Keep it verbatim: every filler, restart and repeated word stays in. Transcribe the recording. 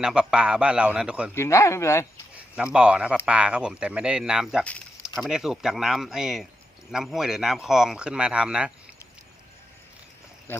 น้ำประปาบ้านเรานะทุกคน กินได้ไม่เป็นไร น้ำบ่อนะประปาครับผมแต่ไม่ได้น้ำจากเขาไม่ได้สูบจากน้ำไอ้น้ำห้วยหรือน้ำคลองขึ้นมาทำนะ แต่